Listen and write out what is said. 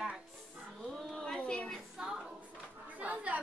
My favorite song.